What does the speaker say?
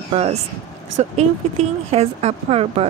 So everything has a purpose.